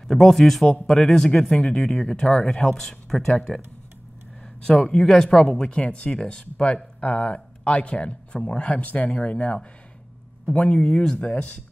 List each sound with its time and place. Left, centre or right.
0.1 s speech: centre
1.6 s speech: left
4.6 s speech: centre
5.7 s speech: left
10.6 s speech: left
11.1 s speech: left